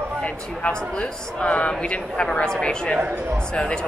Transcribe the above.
Head to House of Blues. We didn't have a reservation, so they told